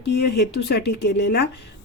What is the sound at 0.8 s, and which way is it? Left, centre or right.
Speech, left.